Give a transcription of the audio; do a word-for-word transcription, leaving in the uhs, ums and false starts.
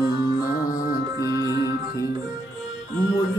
ना की थी। मुझ।